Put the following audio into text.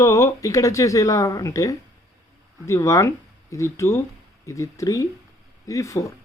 So ఇక్కడ వచ్చేసి ఎలా అంటే ఇది 1, ఇది 2, ఇది 3, ఇది 4.